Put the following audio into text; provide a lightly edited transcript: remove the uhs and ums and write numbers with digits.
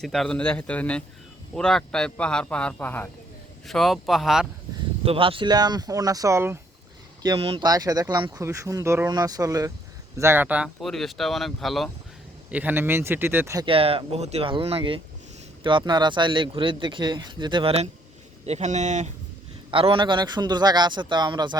তার জন্য দেখাইতে পারি নাই। ওরা একটাই পাহাড় পাহাড় পাহাড়, সব পাহাড়। তো ভাবছিলাম অরুণাচল কেমন, তাই এসে দেখলাম খুবই সুন্দর অরুণাচলের জায়গাটা, পরিবেশটাও অনেক ভালো। এখানে মেন সিটিতে থেকে বহুতই ভালো লাগে। তো আপনারা চাইলে ঘুরে দেখে যেতে পারেন। এখানে আরও অনেক অনেক সুন্দর জায়গা আছে, তা আমরা।